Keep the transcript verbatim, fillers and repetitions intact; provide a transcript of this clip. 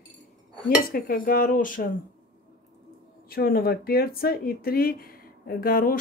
Несколько горошин черного перца и три горошины.